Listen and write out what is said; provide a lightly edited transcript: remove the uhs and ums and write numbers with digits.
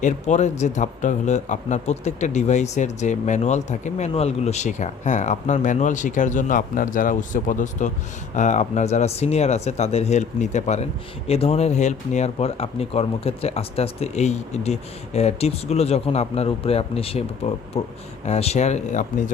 এরপরের যে ধাপটা হলো আপনার প্রত্যেকটা ডিভাইসের যে ম্যানুয়াল থাকে, ম্যানুয়ালগুলো শেখা। হ্যাঁ, আপনার ম্যানুয়াল শেখার জন্য আপনার যারা উচ্চপদস্থ, আপনার যারা সিনিয়র আছে তাদের হেল্প নিতে পারেন। এ ধরনের হেল্প নেওয়ার পর আপনি কর্মক্ষেত্রে আস্তে আস্তে এই টিপসগুলো যখন আপনার উপরে আপনি শেয়ার আপনি।